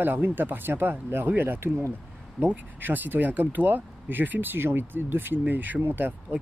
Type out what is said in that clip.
La rue ne t'appartient pas, la rue elle est à tout le monde. Donc je suis un citoyen comme toi, je filme si j'ai envie de filmer, je fais mon taf.